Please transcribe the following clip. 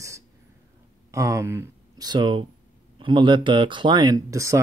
So I'm gonna let the client decide.